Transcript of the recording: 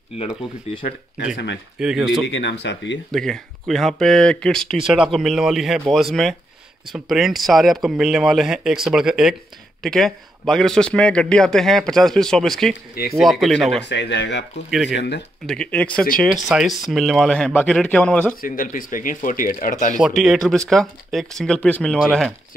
लड़कों की T shirt SML ये देखिए दोस्तों, लिली के नाम से आती है। देखिए यहाँ पे kids T shirt आपको मिलने वाली है बॉयज़ में, इसमें प्रिंट सारे आपको मिलने वाले हैं एक से बढ़कर एक, ठीक है। बाकी दोस्तों इसमें गड्डी आते हैं 50 पीस 100 पीस की, वो आपको लेना होगा। साइज आएगा आपको ये देखिए अंदर, देखिए 1 से 6 साइज मिलने वाले हैं। बाकी रेट क्या होने वाला है sir? Single piece packing 48 48 rupees का एक सिंगल पीस मिलने वाला है।